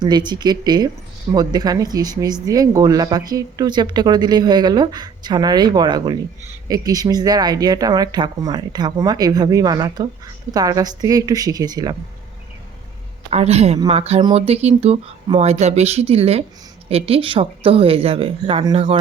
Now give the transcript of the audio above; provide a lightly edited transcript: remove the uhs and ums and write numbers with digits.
লেচি কেটে মধ্যেখানে কিশমিশ দিয়ে গোল্লা পাখি একটু চেপটে করে দিলেই হয়ে গেল ছানার এই বড়াগুলি। এই কিশমিশ দেওয়ার আইডিয়াটা আমার এক ঠাকুমার, এই ঠাকুমা এভাবেই বানাতো, তো তার কাছ থেকে একটু শিখেছিলাম। আর হ্যাঁ, মাখার মধ্যে কিন্তু ময়দা বেশি দিলে এটি শক্ত হয়ে যাবে রান্না করা।